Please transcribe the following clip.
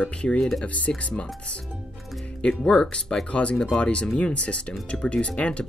A period of 6 months. It works by causing the body's immune system to produce antibodies.